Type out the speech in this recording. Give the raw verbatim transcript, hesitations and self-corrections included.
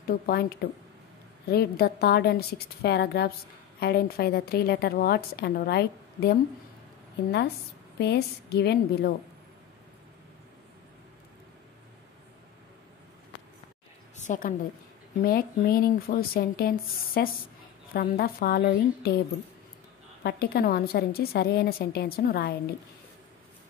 Two point two. Read the third and sixth paragraphs. Identify the three letter words and write them in the space given below. Second, make meaningful sentences from the following table. పట్టికను అనుసరించి సరి అయిన సెంటెన్స్ను రాయండి.